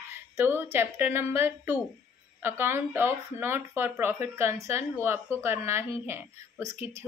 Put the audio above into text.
तो chapter number 2 account of not for profit concern वो आपको करना ही है। उसकी।